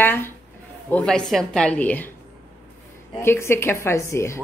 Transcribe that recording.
Ou vai sentar ali? O que que você quer fazer?